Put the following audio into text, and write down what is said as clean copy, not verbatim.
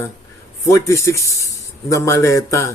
46 na maleta.